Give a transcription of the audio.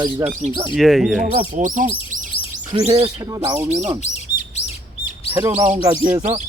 가지지 않습니까? 예, 예. 무궁화가 보통 그 해 새로 나오면은 새로 나온 가지에서.